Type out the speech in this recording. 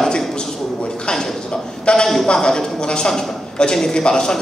这个不是错误，我看一下就知道。当然有办法就通过它算出来，而且你可以把它算。